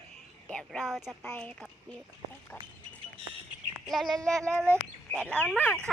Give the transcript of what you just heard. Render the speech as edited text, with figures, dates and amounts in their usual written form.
เดี๋ยวเราจะไปกับวิวกับแม่ก่อน เร็วๆๆๆแดดร้อนมากค่ะ